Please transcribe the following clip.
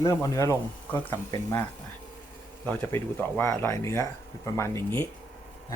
เริ่มเอาเนื้อลงก็จำเป็นมากนะ เราจะไปดูต่อว่าลายเนื้อเป็นประมาณอย่างนี้